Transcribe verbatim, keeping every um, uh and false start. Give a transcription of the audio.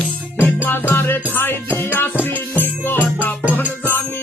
ঈদ বাজারে ঠাই দিয়াছি নিকট আপন জানি।